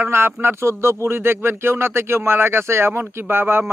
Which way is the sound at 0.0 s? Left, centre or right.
Right.